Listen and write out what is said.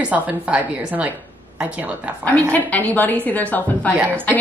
Yourself in 5 years? I'm like, I can't look that far ahead. I mean, can anybody see themselves in 5 years? I mean,